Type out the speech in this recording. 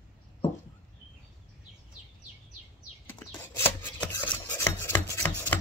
(no speech)